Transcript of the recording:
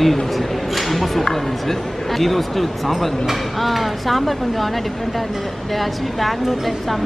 இருந்துச்சு, ரொம்ப சூப்பராக இருந்துச்சு. Key roast with sambar நல்லா. சாம்பார் கொஞ்சம் ஆனால் டிஃப்ரெண்ட்டாக இருந்தது. இது ஆக்சுவலி பெங்களூர் டைப் சாம்பார்.